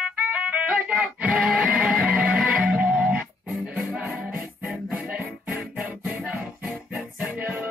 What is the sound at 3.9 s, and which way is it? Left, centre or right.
Music, centre.